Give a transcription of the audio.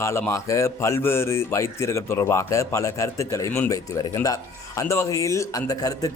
காலமாக பல்வேறு வைத்தியர்கள் தொடர்பாக பல கருத்துக்களை முன்வைத்து வருகின்றார். அந்த வகையில் அந்த கருத்து.